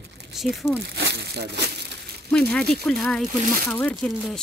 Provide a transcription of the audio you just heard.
شيفون. المهم هذه كلها يقول المخاوير ديال.